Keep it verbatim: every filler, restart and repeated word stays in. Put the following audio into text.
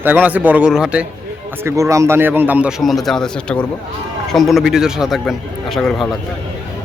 তো এখন আছি বড় গরুর হাটে। আজকে গরুর আমদানি এবং দাম দর সম্বন্ধে জানাতে চেষ্টা করব। সম্পূর্ণ ভিডিও জুড়ে সাথে থাকবেন, আশা করি ভালো লাগবে।